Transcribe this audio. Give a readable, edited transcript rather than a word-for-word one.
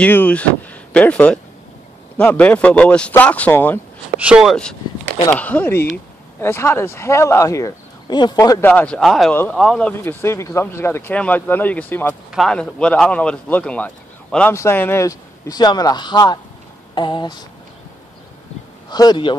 Use barefoot, not barefoot, but with socks on, shorts, and a hoodie, and it's hot as hell out here. We in Fort Dodge, Iowa. I don't know if you can see because I'm just got the camera like this. I know you can see my kind of what I don't know what it's looking like. What I'm saying is, you see I'm in a hot ass hoodie.